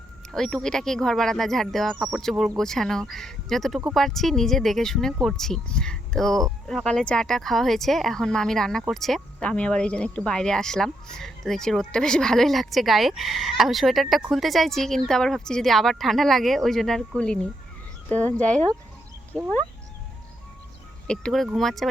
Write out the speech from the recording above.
ওই টুকিটাকি ঘর বারান্দা ঝাড় দেওয়া, কাপড় চোপড় গোছানো, যতটুকু পারছি নিজে দেখে শুনে করছি। তো সকালে চাটা খাওয়া হয়েছে, এখন মামি রান্না করছে, তো আমি আবার এই জন্য একটু বাইরে আসলাম। তো দেখছি রোদটা বেশ ভালোই লাগছে গায়ে। এখন সোয়েটারটা খুলতে চাইছি, কিন্তু আবার ভাবছি যদি আবার ঠান্ডা লাগে, ওই জন্য আর খুলিনি। তো যাই হোক, কি মোরা একটু করে ঘুমাচ্ছে।